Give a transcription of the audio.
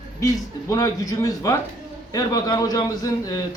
Biz buna gücümüz var. Erbakan hocamızın